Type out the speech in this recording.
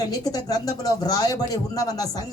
లిఖిత గ్రంథములో వ్రాయబడి ఉన్నవన్న సంగతి.